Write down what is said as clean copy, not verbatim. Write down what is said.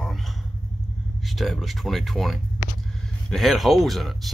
Established 2020. It had holes in it.